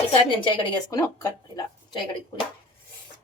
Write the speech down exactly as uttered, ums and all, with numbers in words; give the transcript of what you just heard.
ఈసారి నేను చేయి కడిగేసుకుని ఒక్క ఇలా చేయి కడుక్కుని.